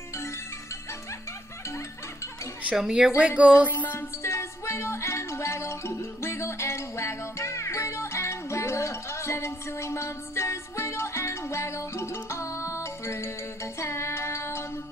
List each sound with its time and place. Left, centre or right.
2.7 s a woman's voice: centre
3.2 s a sound: centre
3.6 s music: left
4.2 s music: left